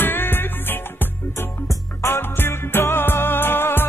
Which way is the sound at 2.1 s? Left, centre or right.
Left.